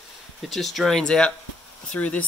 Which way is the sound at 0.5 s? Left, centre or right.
Centre.